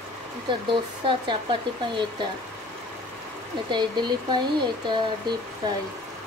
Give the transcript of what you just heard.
ଏଇଟା ଦୋସା ଚାପାତି ପାଇଁ, ଏଇଟା ଇଡିଲି ପାଇଁ, ଏଇଟା ଡିପ୍ ଫ୍ରାଏ।